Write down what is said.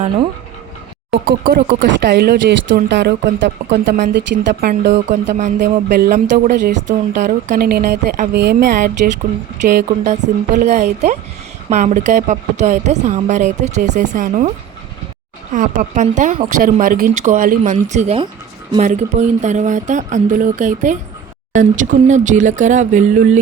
ఒక్కొక్కరు ఒక్కొక్క స్టైల్లో చేస్తూ ఉంటారు. కొంతమంది చింతపండు, కొంతమంది ఏమో బెల్లంతో కూడా చేస్తూ ఉంటారు. కానీ నేనైతే అవేమీ యాడ్ చేయకుండా సింపుల్గా అయితే మామిడికాయ పప్పుతో అయితే సాంబార్ అయితే చేసేసాను. ఆ పప్పు అంతా ఒకసారి మరిగించుకోవాలి మంచిగా. మరిగిపోయిన తర్వాత అందులోకి అయితే దంచుకున్న జీలకర్ర, వెల్లుల్లి.